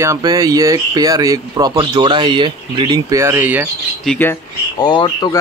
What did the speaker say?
यहाँ पे ये एक पेयर है, एक प्रॉपर जोड़ा है, ये ब्रीडिंग पेयर है ये, ठीक है। और तो।